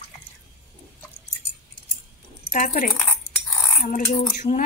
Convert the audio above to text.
ତାପରେ ଆମର ଯେଉଁ ଝୁଣା।